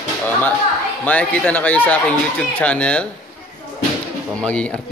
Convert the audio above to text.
Makikita na kayo sa aking YouTube channel. O, magiging